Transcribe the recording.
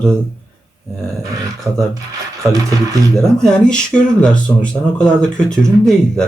kadar kaliteli değiller ama yani iş görürler sonuçta. Yani o kadar da kötü ürün değiller.